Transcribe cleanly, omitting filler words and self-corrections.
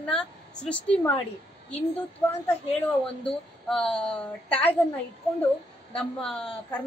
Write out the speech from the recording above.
ಸೃಷ್ಟಿ ಮಾಡಿ ಹಿಂದುತ್ವ ಅಂತ ಹೇಳುವ ಒಂದು ಟ್ಯಾಗ್ ಅನ್ನ ಇಟ್ಕೊಂಡು ನಮ್ಮ.